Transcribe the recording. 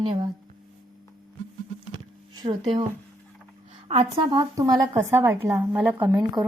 धन्यवाद. श्रोते हो, आजचा भाग तुम्हाला कसा वाटला मला कमेंट करून.